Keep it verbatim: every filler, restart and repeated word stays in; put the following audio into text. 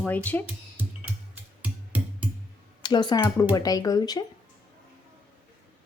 હોય છે. લસણ આપણું વટાઈ ગયું છે.